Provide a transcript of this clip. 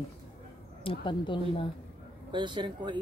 Napandol na. Kaya siring ko.